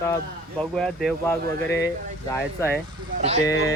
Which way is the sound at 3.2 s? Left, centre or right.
Right.